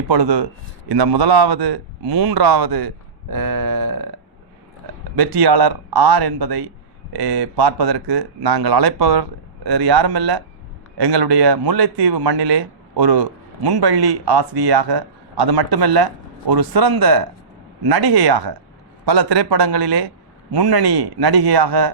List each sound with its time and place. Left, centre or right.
0.1 s a man's voice: right
5.1 s a man's voice: right